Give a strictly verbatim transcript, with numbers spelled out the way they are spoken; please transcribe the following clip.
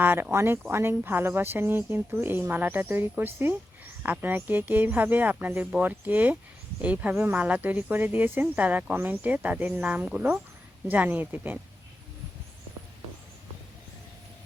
আর অনেক অনেক ভালোবাসা নিয়ে কিন্তু এই মালাটা তৈরি করছি। আপনারা কে কে এইভাবে আপনাদের বরকে এইভাবে মালা তৈরি করে দিয়েছেন, তারা কমেন্টে তাদের নামগুলো জানিয়ে দিবেন।